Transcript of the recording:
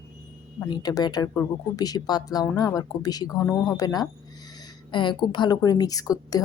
মানে এটা ব্যাটার করব। খুব বেশি পাতলাও না, আবার খুব বেশি ঘনও হবে না। খুব ভালো করে মিক্স করতে।